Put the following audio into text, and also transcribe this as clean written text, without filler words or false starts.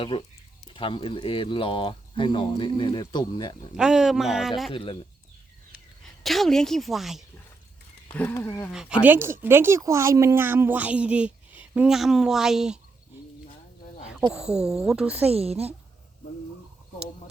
ทำเอ็นเอ็นรอให้หน่อนี่เนี่ยตุ่มเนี่ย เออมา หน่อจะ แล้ว ขึ้นแล้วเนี่ย ชอบเลี้ยงขี้ควาย เลี้ยงขี้ควายมันงามไวดิมันงามไว โอ้โห ดูสิเนี่ย มันโตมา